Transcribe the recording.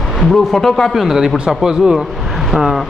ఇప్పుడు photo copy ఉంది కదా, ఇప్పుడు సపోజు.